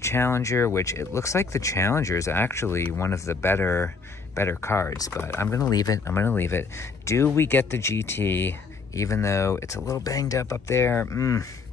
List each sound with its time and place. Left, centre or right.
0.0 s speech: left
5.7 s speech: left
6.0 s speech: left
8.9 s speech: left